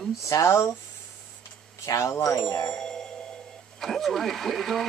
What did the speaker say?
South Carolina. That's right. Way to go.